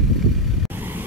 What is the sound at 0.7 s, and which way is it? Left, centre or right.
Vehicle, right.